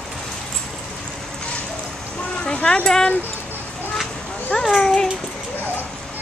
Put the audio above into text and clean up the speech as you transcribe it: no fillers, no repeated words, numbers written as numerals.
Say hi, Ben. Hi.